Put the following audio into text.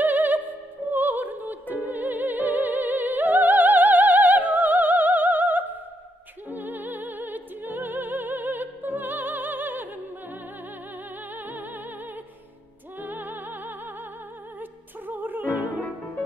Pour nous deux, que Dieu permet d'être heureux.